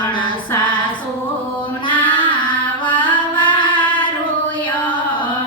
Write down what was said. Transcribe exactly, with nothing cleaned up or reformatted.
સાસુના વવારુયો.